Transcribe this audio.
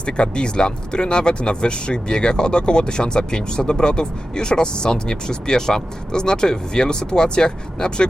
Diesla, który nawet na wyższych biegach od około 1500 obrotów już rozsądnie przyspiesza. To znaczy w wielu sytuacjach, np.